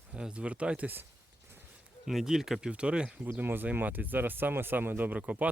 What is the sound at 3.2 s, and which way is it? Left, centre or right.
Speech, right.